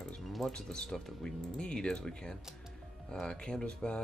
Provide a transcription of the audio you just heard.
As much of the stuff that we need as we can. Canvas.